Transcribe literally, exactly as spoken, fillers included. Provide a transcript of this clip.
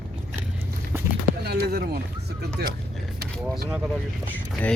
Ben hallederim onu. Sıkıntı yok. Boğazına kadar yutmuş.